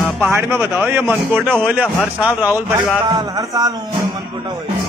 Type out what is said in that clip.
पहाड़ी में बताओ, ये मनकोटा होले हर साल रावल परिवार? हर साल मनकोटा हो।